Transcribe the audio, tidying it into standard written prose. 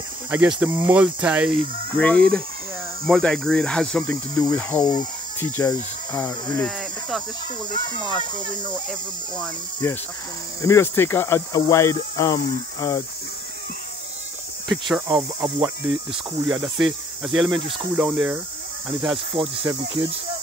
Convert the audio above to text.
I guess the multi-grade has something to do with how teachers relate. Right, because the school is small, so we know everyone. Yes. Let me just take a wide picture of what the schoolyard. That's the elementary school down there, and it has 47 kids.